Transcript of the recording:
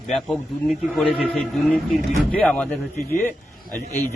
ব্যাপক দুর্নীতি করেছে, সেই দুর্নীতির বিরুদ্ধে আমাদের হচ্ছে যে এই।